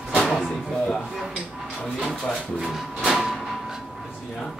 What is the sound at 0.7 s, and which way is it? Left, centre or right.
Speech, centre.